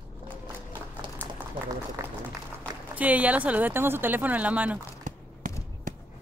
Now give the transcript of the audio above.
Sí, ya lo saludé, tengo su teléfono en la mano.